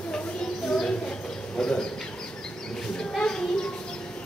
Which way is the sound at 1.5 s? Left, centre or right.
Centre.